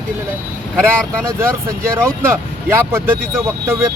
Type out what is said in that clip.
दिलेलं आहे. खऱ्या अर्थानं जर संजय राऊतनं या पद्धतीचं वक्तव्य